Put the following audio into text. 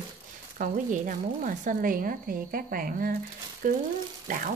Còn quý vị nào muốn mà sên liền á, thì các bạn cứ đảo.